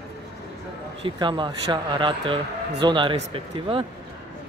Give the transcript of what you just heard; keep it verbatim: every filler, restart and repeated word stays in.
Și cam așa arată zona respectivă.